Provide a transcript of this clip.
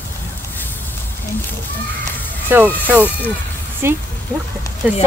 So see, look, the